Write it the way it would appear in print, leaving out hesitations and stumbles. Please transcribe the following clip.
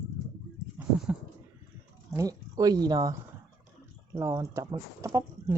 นี่เอ้ยเนาะ รอมันจับมันปั๊บ